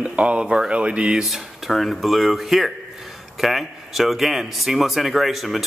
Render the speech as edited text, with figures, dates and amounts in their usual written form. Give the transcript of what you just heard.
All of our LEDs turned blue here. Okay, so again, seamless integration.